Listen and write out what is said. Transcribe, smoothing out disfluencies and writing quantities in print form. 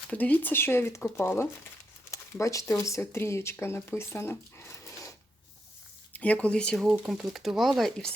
Подивіться, що я відкопала. Бачите, ось трієчка написана. Я колись його укомплектувала і все.